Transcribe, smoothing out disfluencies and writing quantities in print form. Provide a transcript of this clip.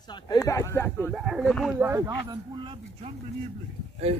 اي بعد ساعتين إحنا نقول له هذا نقول له بكم بنجيب لك. اي.